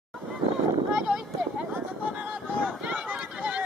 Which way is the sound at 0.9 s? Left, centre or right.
Centre.